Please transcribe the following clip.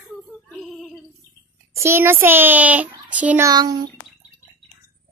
Sino ang